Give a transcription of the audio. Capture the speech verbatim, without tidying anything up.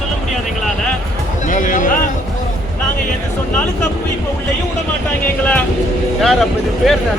சொல்ல முடியாது எங்களால. ஆ, நாங்க எது சொன்னாலும் தப்பு. இப்ப உள்ளேயும் விட மாட்டாங்க எங்களை. யார் அப்ப இது பேர் என்ன?